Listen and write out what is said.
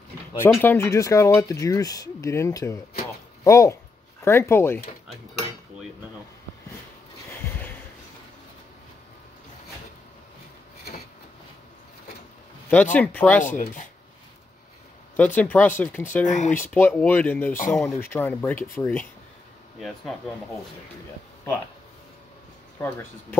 Like, sometimes you just got to let the juice get into it. Oh. Oh, crank pulley. I can crank pulley it now. That's Not all of impressive. it. That's impressive considering we split wood in those cylinders trying to break it free. Yeah, it's not going the whole way through yet, but progress has been